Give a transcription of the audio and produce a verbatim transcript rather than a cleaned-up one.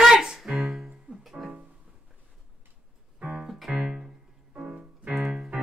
Okay. Okay.